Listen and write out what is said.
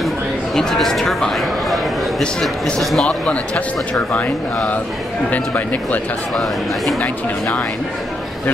Into this turbine. This is modeled on a Tesla turbine invented by Nikola Tesla in, I think, 1909. There's